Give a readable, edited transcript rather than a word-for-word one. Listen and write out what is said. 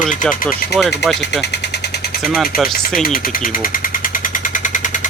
Дуже тяжко йшло, як бачите, цемент аж синій такий був.